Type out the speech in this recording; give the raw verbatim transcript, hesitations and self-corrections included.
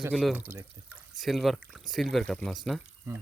এগুলো silver silver cup মাছ না?